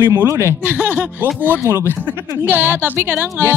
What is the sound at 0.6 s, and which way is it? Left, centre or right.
Speech, right.